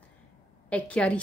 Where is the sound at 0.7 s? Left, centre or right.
Centre.